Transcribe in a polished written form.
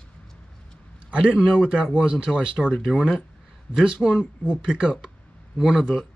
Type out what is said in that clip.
I didn't know what that was until I started doing it. This one will pick up one of the